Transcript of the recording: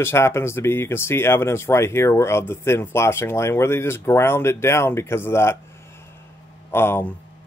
Just happens to be, you can see evidence right here of the thin flashing line where they just ground it down because of that.